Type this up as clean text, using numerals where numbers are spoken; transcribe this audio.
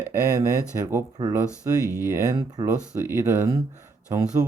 n의 제곱 플러스 2n 플러스 1은 정수.